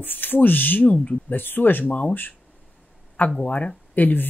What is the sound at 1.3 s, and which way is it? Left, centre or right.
Speech, left.